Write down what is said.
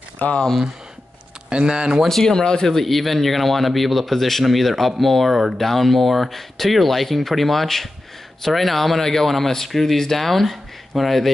And then once you get them relatively even, you're going to want to be able to position them either up more or down more to your liking, pretty much. So right now I'm going to go and I'm going to screw these down. When they